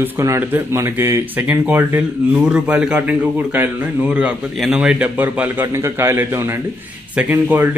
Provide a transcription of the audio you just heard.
చూసుకున్నట్టయితే మనకి second quality 100 రూపాయల కాటన్ ఇంకా కూడా కాయలు ఉన్నాయి. 100 కాకపోతే 80-70 రూపాయల కాటన్ ఇంకా కాయలు అయితే ఉన్నాయండి. Second quality.